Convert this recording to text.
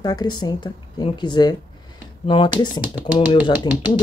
Acrescenta. Quem não quiser, não acrescenta. Como o meu já tem tudo.